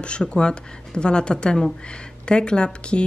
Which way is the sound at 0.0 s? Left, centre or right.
Left.